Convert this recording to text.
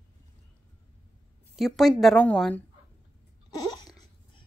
You point the wrong one.